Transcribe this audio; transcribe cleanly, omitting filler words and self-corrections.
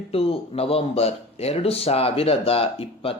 8 November 2020.